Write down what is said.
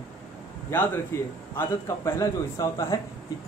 याद रखिए, आदत का पहला जो हिस्सा होता है।